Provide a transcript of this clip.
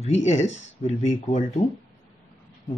Vs will be equal to